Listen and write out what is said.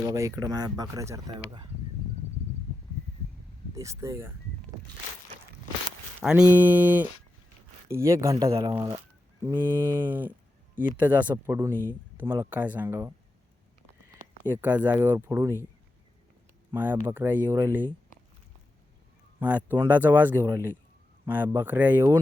बघा, इकडं माझ्या बकऱ्या चरताय बघा, दिसतंय का? आणि एक घंटा झाला मला, मी इथंच असं पडूनही तुम्हाला काय सांगावं, एका जागेवर पडूनही माया बकऱ्या येऊ राहिले, माझ्या तोंडाचा वास घेऊ राहिले, माझ्या बकऱ्या येऊन.